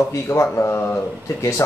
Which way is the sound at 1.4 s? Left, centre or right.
Left.